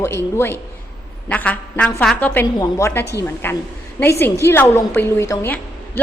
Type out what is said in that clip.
ตัวเองด้วย นะคะ นางฟ้าก็เป็นห่วงบอสนาทีเหมือนกัน ในสิ่งที่เราลงไปลุยตรงเนี้ย